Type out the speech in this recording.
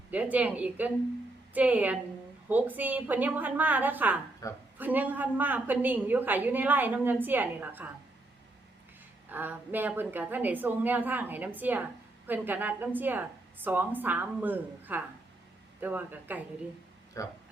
เดี๋ยวแจ้งอีกกันเจน64เพิ่นยังบ่ทันมาเด้อค่ะ ครับ เพิ่นยังทันมาเพิ่นนิ่งอยู่ค่ะ อยู่ในไลน์น้ำเชียนี่ล่ะค่ะแม่เพิ่นก็ท่านได้ส่งแนวทางให้น้ำเชียเพิ่นก็นัดน้ำเชีย2-3มื้อค่ะ แต่ว่าก็ใกล้แล้วดิ ครับ